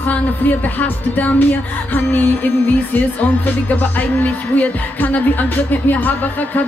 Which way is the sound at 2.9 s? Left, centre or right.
Left.